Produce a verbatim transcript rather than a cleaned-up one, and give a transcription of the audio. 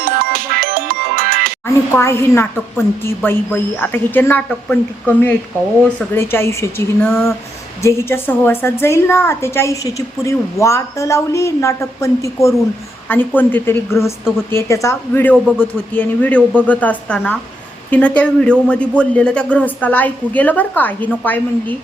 आणि काय ही नाटकपंथी बाई बाई. आता हिचे नाटकपंथी कमी आहेत का हो? सगळ्याच्या आयुष्याची हिनं, जे हिच्या सहवासात जाईल ना त्याच्या आयुष्याची पुरी वाट लावली नाटकपंथी करून. आणि कोणते तरी गृहस्थ होते, त्याचा व्हिडिओ बघत होती आणि व्हिडिओ बघत असताना हिनं त्या व्हिडिओमध्ये बोललेलं त्या गृहस्थाला ऐकू गेलं बरं का. हिनं काय म्हणली?